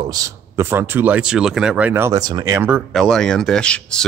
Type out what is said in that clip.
The front two lights you're looking at right now, that's an amber LIN-6.